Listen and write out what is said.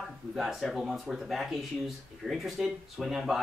We've got several months worth of back issues. If you're interested, swing on by.